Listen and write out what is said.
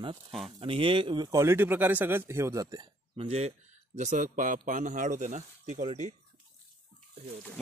आणि हे क्वालिटी प्रकारे सगळं हे होत जाते, म्हणजे जसं पान हार्ड होते ना ती क्वालिटी हे होते.